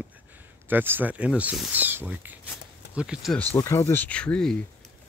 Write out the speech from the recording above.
That's that innocence. Like, look at this. Look how this tree.